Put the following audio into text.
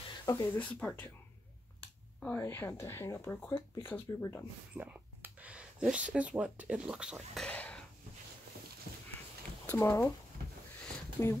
Okay, this is part two. I had to hang up real quick because we were done. Now, this is what it looks like. Tomorrow, we